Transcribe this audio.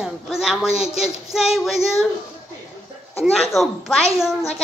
But I want to just play with him. I'm not going to bite him like.